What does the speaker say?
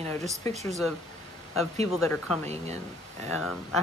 Just pictures of people that are coming. And I